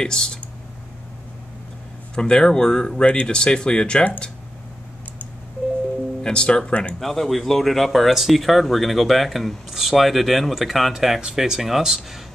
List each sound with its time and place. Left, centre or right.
0.0 s speech: centre
2.1 s speech: centre
6.2 s speech: centre
7.0 s speech: centre